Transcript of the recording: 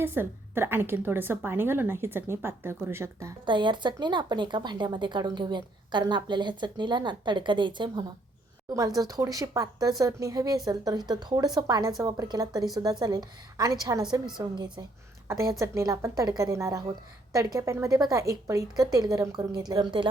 असेल तर आणखीन थोडंसं पाणी घालून ना ही चटणी पातळ करू शकता. तयार चटणी ना आपण एका भांड्यामध्ये काढून घेऊयात, कारण आपल्याला ह्या चटणीला ना तडका द्यायचा आहे म्हणून. तुम्हाला जर थोडीशी पातळ चटणी हवी असेल तर इथं थोडंसं पाण्याचा वापर केला तरीसुद्धा चालेल आणि छान असं मिसळून घ्यायचं आहे. आता ह्या चटणीला आपण तडका देणार आहोत. तडक्या पॅनमध्ये बघा एक पळी इतकं तेल गरम करून घेतलं. गरम तेला.